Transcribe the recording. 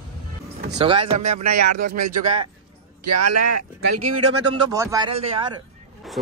So guys हमें अपना यार दोस्त मिल चुका है। क्या हाल है? कल की वीडियो में तुम तो बहुत वायरल थे यार। सो।